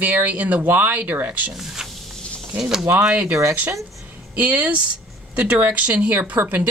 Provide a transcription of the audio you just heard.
Vary in the y direction. Okay, the y direction is the direction here perpendicular.